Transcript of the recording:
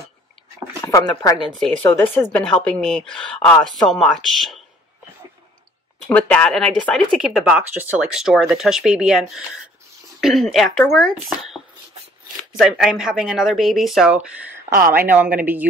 from the pregnancy. So this has been helping me so much with that. And I decided to keep the box just to like store the Tush Baby in afterwards, because I'm having another baby, so I know I'm going to be